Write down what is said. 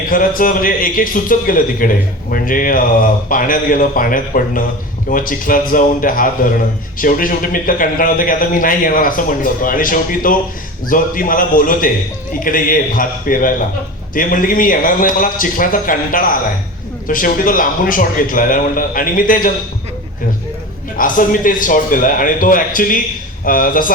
खरंच म्हणजे एक एक सुचत गेलं तिकडे, म्हणजे पाण्यात गेलं, पाण्यात पडणं किंवा चिखलात जाऊन ते हात धरणं. शेवटी शेवटी मी इतका कंटाळा होता की आता मी नाही येणार असं म्हणलं होतं. आणि शेवटी तो जो ती मला बोलवते, इकडे ये भात पेरायला, ते म्हणले की मी येणार नाही, मला चिखलाचा कंटाळा आलाय. तो शेवटी तो लांबून शॉट घेतला, त्याला म्हणलं आणि मी ते असंच मी ते शॉट दिला आणि तो ॲक्च्युली जसा.